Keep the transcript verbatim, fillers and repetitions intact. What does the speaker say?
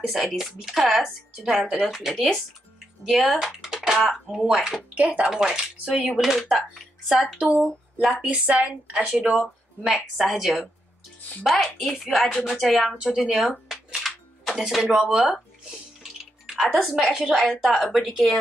Like this because contoh I letak dalam like this, dia tak muat. Okay, tak muat. So you boleh letak satu lapisan eyeshadow MAC sahaja. But if you ada macam yang contohnya dan second drawer, atas MAC eyeshadow I letak Urban Decay yang.